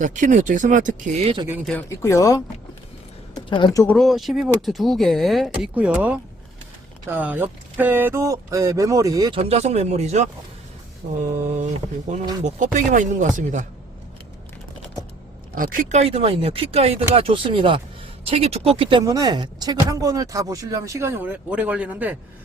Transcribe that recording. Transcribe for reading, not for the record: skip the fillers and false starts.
자, 키는 이쪽에 스마트 키 적용이 되어 있고요. 자, 안쪽으로 12V 2개 있고요. 자, 옆에도 메모리, 전자석 메모리죠. 이거는 뭐 껍데기만 있는 것 같습니다. 아, 퀵 가이드만 있네요. 퀵 가이드가 좋습니다. 책이 두껍기 때문에 책을 한 권을 다 보시려면 시간이 오래, 오래 걸리는데.